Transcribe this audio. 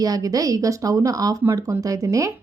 ಆಗಿದೆ. ಈಗ ಸ್ಟವ್ನ ಆಫ್ ಮಾಡ್ಕೊತಾ ಇದ್ದೀನಿ.